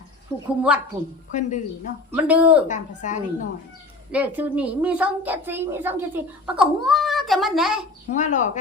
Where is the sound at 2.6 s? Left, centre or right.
Left.